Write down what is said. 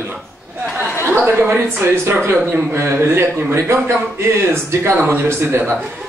Надо договориться и с трехлетним летним ребенком, и с деканом университета.